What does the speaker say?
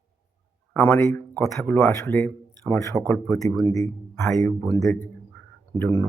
আমার এই কথাগুলো আসলে আমার সকল প্রতিবন্ধী ভাই বোনদের জন্য।